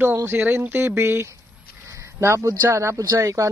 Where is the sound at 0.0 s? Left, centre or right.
Right.